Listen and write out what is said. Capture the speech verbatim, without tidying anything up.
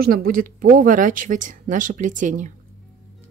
Нужно будет поворачивать наше плетение.